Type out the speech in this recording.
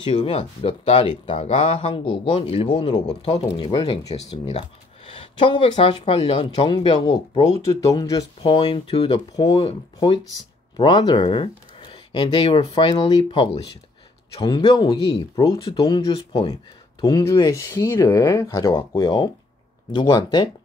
지우면 몇 달 있다가 한국은 일본으로부터 독립을 쟁취했습니다. 1948년 정병욱 brought Dongju's poem to the poet's brother and they were finally published. 정병욱이 brought 동주's poem, 동주의 시를 가져왔고요. 누구한테?